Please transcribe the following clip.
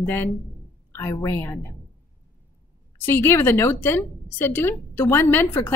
Then I ran. So you gave her the note then? Said Dune. The one meant for